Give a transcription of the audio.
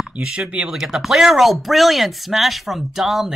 You should be able to get the player roll. Brilliant smash from Dom.